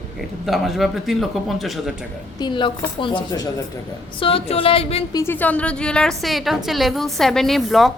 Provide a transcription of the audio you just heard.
এটার দাম আসবে আপনার 3,50,000 টাকা। 3,50,000 টাকা। সো চলে আসবেন পিসি চন্দ্র জুয়েলার্সে। এটা হচ্ছে লেভেল 7-এ ব্লক।